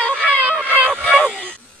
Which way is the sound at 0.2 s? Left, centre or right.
Right.